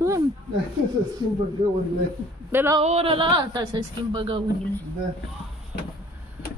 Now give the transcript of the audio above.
Se schimbă găurile. De la o oră la alta se schimbă găurile. Da.